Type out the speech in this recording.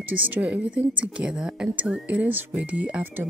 To stir everything together until it is ready. After